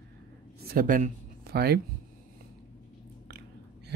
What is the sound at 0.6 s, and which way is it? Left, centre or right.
Speech, right.